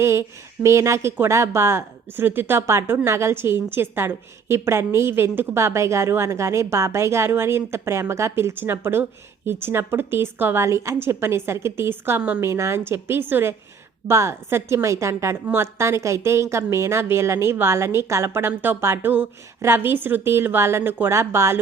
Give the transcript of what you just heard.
మీనాకి కూడా శృతితో పాటు నగలు చేయించిస్తాడు. ఇప్పుడు అన్నీ ఇవెందుకు బాబాయ్ గారు అనగానే, బాబాయ్ గారు అని ఇంత ప్రేమగా పిలిచినప్పుడు ఇచ్చినప్పుడు తీసుకోవాలి అని చెప్పనేసరికి తీసుకో అమ్మ మీనా అని చెప్పి సత్యమైతే అంటాడు. మొత్తానికైతే ఇంకా మీనా వీళ్ళని వాళ్ళని కలపడంతో పాటు రవి శృతి వాళ్ళను కూడా బాలు.